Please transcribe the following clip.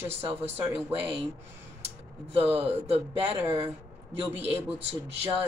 Yourself a certain way, the better you'll be able to judge.